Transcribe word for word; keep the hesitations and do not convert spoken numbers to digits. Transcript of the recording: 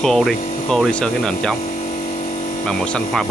Khô đi, khô đi sơn cái nền trống bằng màu xanh hoa.